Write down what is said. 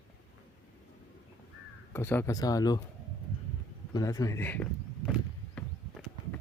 कसा कसा आलो मलाच माहिती आहे.